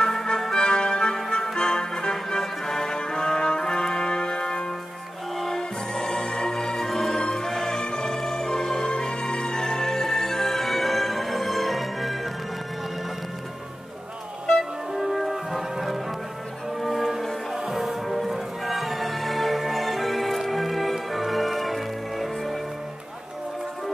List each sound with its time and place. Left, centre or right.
0.0 s music: centre
7.5 s music: centre
7.8 s music: centre
15.0 s music: centre